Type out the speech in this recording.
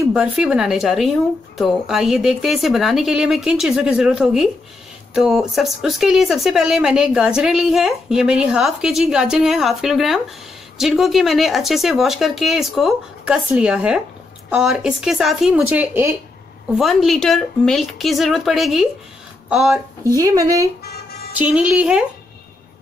बर्फ़ी बनाने जा रही हूँ। तो आइए देखते हैं इसे बनाने के लिए हमें किन चीज़ों की ज़रूरत होगी। तो उसके लिए सबसे पहले मैंने गाजरें ली है। ये मेरी हाफ kg गाजर है, हाफ किलोग्राम, जिनको कि मैंने अच्छे से वॉश करके इसको कस लिया है। और इसके साथ ही मुझे 1 लीटर मिल्क की ज़रूरत पड़ेगी। और ये मैंने चीनी ली है।